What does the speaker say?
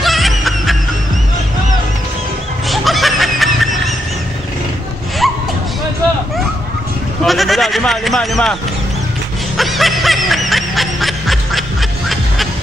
Oh, lima daw, lima, lima, lima.